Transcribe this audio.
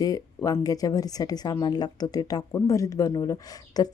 वांग्याच्या भरीतसाठी सामान लागतं ते टाकून भरीत बनवलं. तर.